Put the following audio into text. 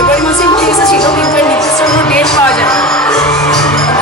ফেব্রুয়ারি মাসে উঠে এসেছিল, কিন্তু এর নির্দিষ্ট কোনো ডেট পাওয়া যায় না।